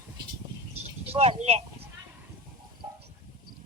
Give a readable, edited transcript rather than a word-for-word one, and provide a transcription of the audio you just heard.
બોલ લે.